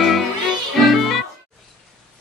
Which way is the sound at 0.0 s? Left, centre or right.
Centre.